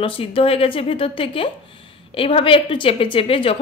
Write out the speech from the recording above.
সিদ্ধ হয়ে গেছে ভেতর থেকে। এইভাবে একটু চেপে চেপে যখন